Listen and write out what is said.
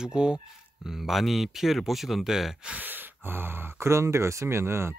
주고 많이 피해를 보시던데, 그런 데가 있으면은.